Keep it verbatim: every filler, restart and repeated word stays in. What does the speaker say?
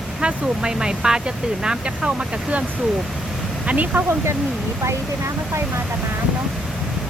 ถ้าสูบใหม่ๆปลาจะตื่นน้ำจะเข้ามากับเครื่องสูบ อันนี้เขาคงจะหนีไปใช่ไหมไม่ค่อยมากับน้ำเนาะ